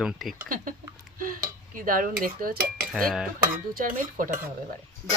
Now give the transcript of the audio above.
একদম ঠিক। কি দারুণ দেখতে হচ্ছে। হ্যাঁ। একটুখানি 2-4 মিনিট ফোটাতে হবে এবারে।